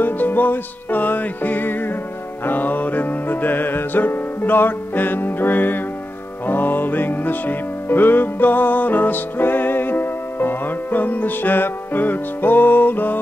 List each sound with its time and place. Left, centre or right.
0.0 s music: left